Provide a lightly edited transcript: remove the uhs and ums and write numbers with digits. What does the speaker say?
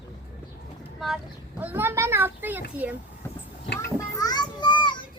Mavi. O zaman ben altta yatayım. Anne.